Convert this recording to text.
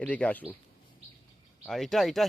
এদিকে আসুন। আর এটা এটা।